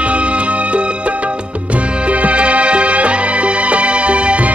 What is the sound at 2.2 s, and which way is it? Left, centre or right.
Music, right.